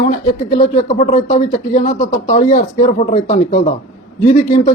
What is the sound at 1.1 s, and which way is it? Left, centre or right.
A man's voice, left.